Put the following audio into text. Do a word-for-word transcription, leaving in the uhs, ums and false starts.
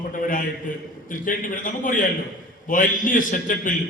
പ്പെട്ടവരായിട്ട് നിൽക്കേണ്ടി വരും. നമുക്കറിയാമല്ലോ, വലിയ സെറ്റപ്പിൽ.